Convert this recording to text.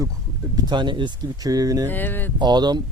Bir tane eski bir köy evine. Evet. Adam.